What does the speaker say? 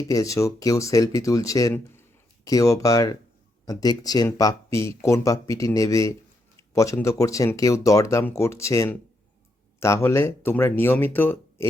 পেয়েছো, কেউ সেলফি তুলছেন, কেউ আবার দেখছেন পাপ্পি, কোন পাপ্পিটি নেবে পছন্দ করছেন, কেউ দরদাম করছেন। তাহলে তোমরা নিয়মিত।